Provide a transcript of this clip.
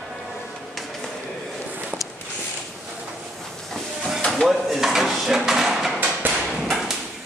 What is this shit?